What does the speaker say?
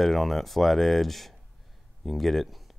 Set it on that flat edge. You can get it.